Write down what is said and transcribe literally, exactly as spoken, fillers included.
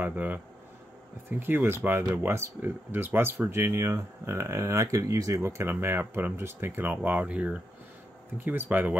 By the, I think he was by the West, does West Virginia, and, and I could easily look at a map, but I'm just thinking out loud here. I think he was by the